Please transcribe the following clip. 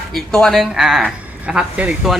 อีกตัวหนึ่งนะครับเจออีกตัว